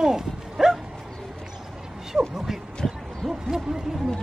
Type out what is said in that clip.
Huh? Look, look, look, look, look.